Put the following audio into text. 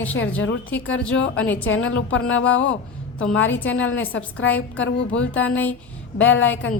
Share જરૂરથી કરજો અને ચેનલ ઉપર નવા હો તો મારી ચેનલને સબસ્ક્રાઈબ કરવું ભૂલતા નહીં. Bell icon.